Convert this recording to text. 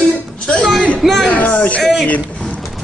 Nein, nein! Ja, ich ey! Ihn.